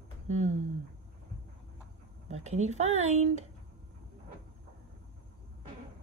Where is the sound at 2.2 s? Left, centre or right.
Centre.